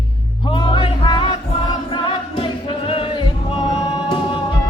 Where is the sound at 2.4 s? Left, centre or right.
Left.